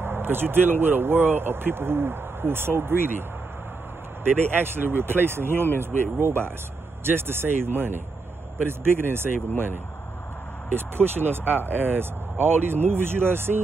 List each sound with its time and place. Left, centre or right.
0.0 s speech: right
10.7 s speech: right